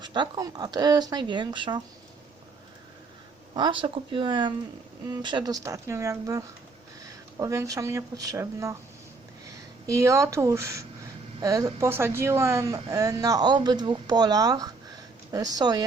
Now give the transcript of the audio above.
Taką, a to jest największa. A sobie kupiłem przedostatnią jakby, bo większa mi niepotrzebna. I otóż posadziłem na obydwu polach soję.